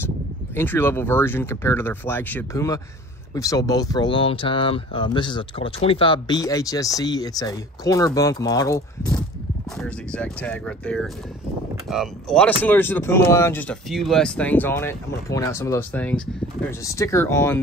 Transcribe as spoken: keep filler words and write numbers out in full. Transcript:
Entry-level version compared to their flagship Puma. We've sold both for a long time. Um, this is a, called a twenty-five B H S C. It's a corner bunk model. There's the exact tag right there. Um, a lot of similarities to the Puma line, just a few less things on it. I'm gonna point out some of those things. There's a sticker on